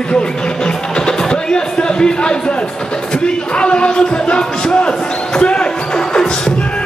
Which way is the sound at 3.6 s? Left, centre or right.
Left.